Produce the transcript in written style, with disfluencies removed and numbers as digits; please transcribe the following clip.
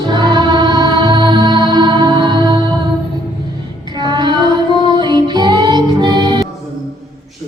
Kraju mój piękny. Razem.